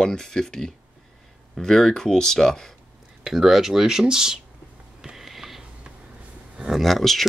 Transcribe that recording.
150. Very cool stuff. Congratulations. And that was